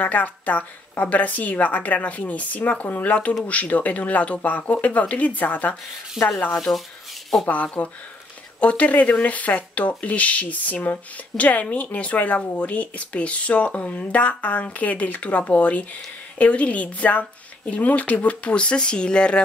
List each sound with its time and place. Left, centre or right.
0.0 s speech: left
6.2 s speech: centre
6.7 s speech: left
7.6 s speech: left